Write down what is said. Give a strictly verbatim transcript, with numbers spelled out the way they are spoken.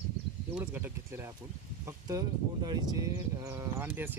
एवढंच घटक घेतलेलं आहे आपण. फक्त बोंडाळीचे अं, अंड्याचे.